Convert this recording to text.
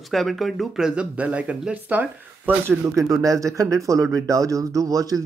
Subscribe and comment. Do press the bell icon. Let's start. First, we'll look into Nasdaq 100 followed with Dow Jones. Do watch till